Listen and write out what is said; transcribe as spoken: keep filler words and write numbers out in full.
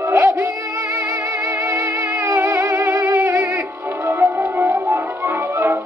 E vieni!